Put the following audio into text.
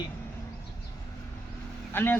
અને.